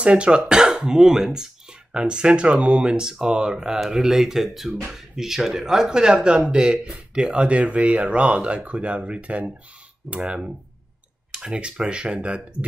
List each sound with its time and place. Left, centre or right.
0.0 s speech: right
2.9 s speech: centre